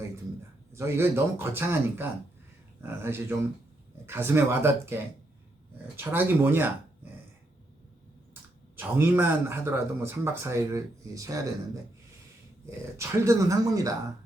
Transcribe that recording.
듭니다. 그래서 이거 너무 거창하니까 사실 좀 가슴에 와닿게 철학이 뭐냐, 정의만 하더라도 뭐 3박 4일을 세야 되는데 철드는 학문이다.